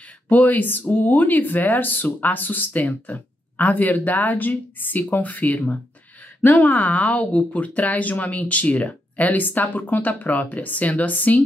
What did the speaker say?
Pois o universo a sustenta. A verdade se confirma. Não há algo por trás de uma mentira. Ela está por conta própria. Sendo assim,